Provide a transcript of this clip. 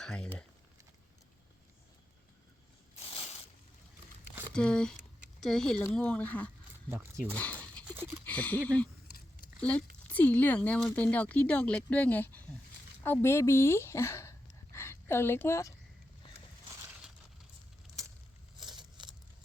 ไข่เลย เจอเห็ดละโงกนะคะ ดอกจิ๋ว จะตีดนึง แล้วสีเหลืองเนี่ยมันเป็นดอกที่ดอกเล็กด้วยไง เอาเบบี ดอกเล็กมาก